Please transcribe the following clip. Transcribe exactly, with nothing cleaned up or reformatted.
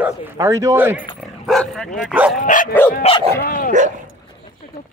How are you doing?